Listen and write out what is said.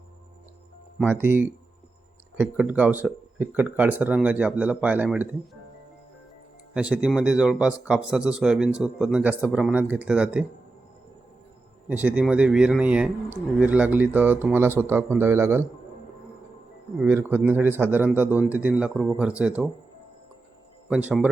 माती ही फिक्कट काळसर रंगाची आपल्याला पाहायला मिळते. या शेतीमध्ये जवळपास कापसाचं, सोयाबीनचं उत्पादन जास्त प्रमाणात घेतले जाते. या शेतीमध्ये विहीर नाही आहे. विहीर लागली तर तुम्हाला स्वतः खोदावी लागेल. विहीर खोदण्यासाठी साधारणतः 2 ते 3 लाख रुपये खर्च येतो, पण 100.